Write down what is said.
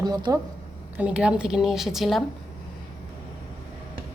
মতো আমি গ্রাম থেকে নিয়ে এসেছিলাম।